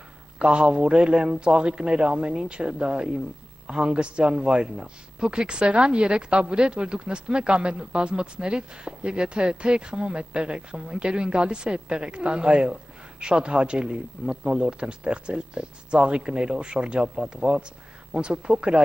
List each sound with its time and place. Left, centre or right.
0.4 s speech: right